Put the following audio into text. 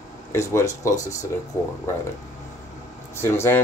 Is what is closest to the core, rather. See what I'm saying?